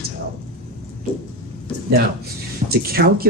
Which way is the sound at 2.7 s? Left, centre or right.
Right.